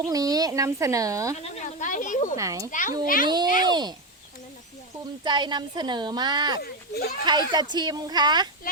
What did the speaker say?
ลูกนี้นำเสนอ ไหน อยู่นี่ ภูมิใจนำเสนอมาก ใครจะชิมคะ